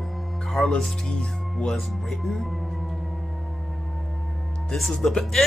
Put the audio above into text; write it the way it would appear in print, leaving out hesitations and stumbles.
Carla's Teeth was written? This is the...